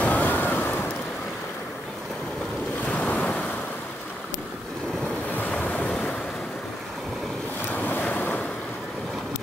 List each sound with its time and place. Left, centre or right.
0.0 s vehicle: left
2.8 s waves: left
5.6 s waves: left
7.7 s waves: left